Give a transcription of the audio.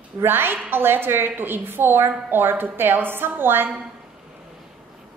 Write a letter to inform or to tell someone.